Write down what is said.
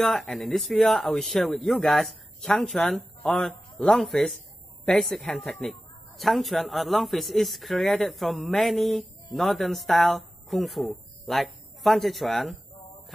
And in this video, I will share with you guys Changquan or long fist basic hand technique. Changquan or long fist is created from many northern style kung fu like Fan Chuan,